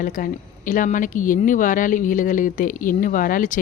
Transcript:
కానీ ఇలా మనకి ఎన్ని వారాలు వీలుగలిగితే ఎన్ని వారాలు.